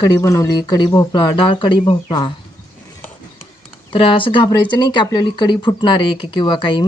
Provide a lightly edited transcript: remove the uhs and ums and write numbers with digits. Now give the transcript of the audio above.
कढी बनवली, कढी भोपळा, डाळ कढी भोपळा. तर असं घाबरायचं नाही की आपल्याला कढी फुटणार आहे की किंवा काही.